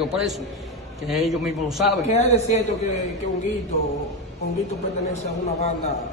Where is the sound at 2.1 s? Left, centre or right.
Left.